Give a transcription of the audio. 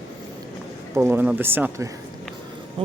9:30.